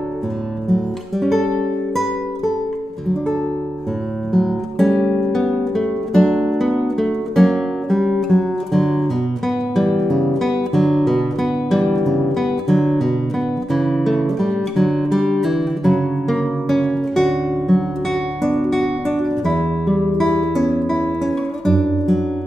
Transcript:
(no speech)